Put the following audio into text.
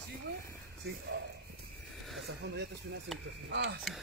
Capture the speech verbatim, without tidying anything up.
Sí, güey. Sí. Hasta el fondo ya te espinaste. Ah, sí.